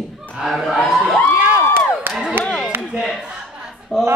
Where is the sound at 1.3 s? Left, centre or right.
Right.